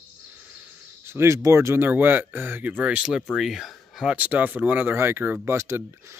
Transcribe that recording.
So these boards, when they're wet, get very slippery. Hot Stuff and one other hiker have busted.